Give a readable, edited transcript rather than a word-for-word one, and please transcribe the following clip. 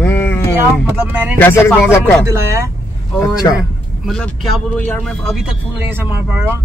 लिया, मतलब मैंने कैसा रिस्पॉन्स आपका? दिलाया है। और अच्छा। मतलब क्या बोलूं यार, मैं अभी तक फूल नहीं समा पा रहा।